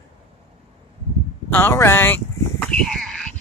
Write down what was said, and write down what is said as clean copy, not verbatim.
All right.